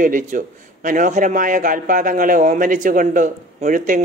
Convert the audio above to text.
ഒലിച്ചു. മനോഹരമായ കാൽപാദങ്ങളെ ഓമനിച്ചുകൊണ്ട് മുഴുത്തിങ്കൾ.